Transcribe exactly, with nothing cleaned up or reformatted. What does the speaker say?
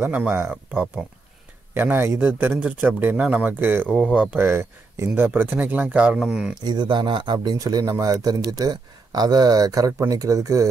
நம்ம பார்ப்போம். ஏன்னா இது தெரிஞ்சிருச்சு அப்படின்னா நமக்கு ஓஹோ அப்போ இந்த பிரச்சனைக்கெல்லாம் காரணம் இதுதானா அப்படின்னு சொல்லி நம்ம தெரிஞ்சுட்டு அதை கரெக்ட் பண்ணிக்கிறதுக்கு.